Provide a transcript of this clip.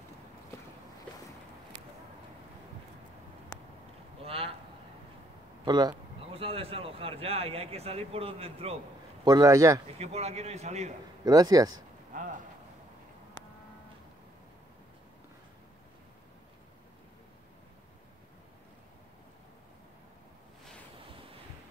Hola. Hola. Vamos a desalojar ya y hay que salir por donde entró. Por allá. Es que por aquí no hay salida. Gracias. Nada.